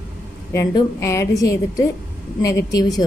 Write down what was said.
രണ്ടും ആഡ് ചെയ്തിട്ട് നെഗറ്റീവ്.